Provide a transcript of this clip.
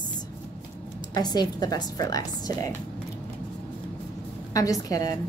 I saved the best for last today. I'm just kidding.